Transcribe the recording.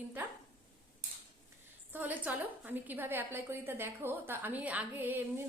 তাহলে চলো আমি কিভাবে অ্যাপ্লাই করি তা দেখো। তা আমি আগে এমনি